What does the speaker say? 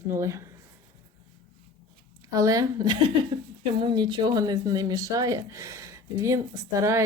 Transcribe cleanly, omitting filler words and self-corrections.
Але йому нічого не мішає. Він старається.